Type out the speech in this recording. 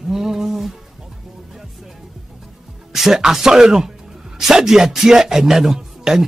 Sɛ asɔre no sɛdeɛ teɛ ɛnɛ no.